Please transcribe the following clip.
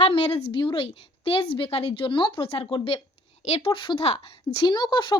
Marriage ব্যুরোই তেজ বেকারির জন্য প্রচার করবে। এরপর সুধা ঝিনুক ও।